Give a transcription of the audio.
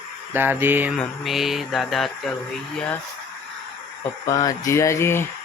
દાદી, મમ્મી, દાદા અત્યારે હોઈ ગયા. પપ્પા, જીજાજી.